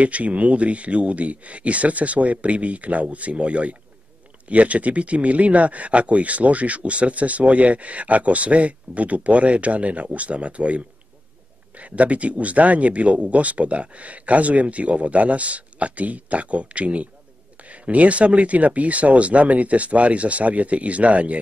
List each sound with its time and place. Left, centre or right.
0.0 s speech: right